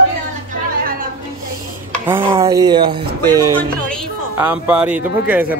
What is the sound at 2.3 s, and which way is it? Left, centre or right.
A man's voice, centre.